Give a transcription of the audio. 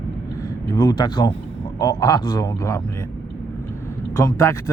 I był taką oazą dla mnie. Kontaktem.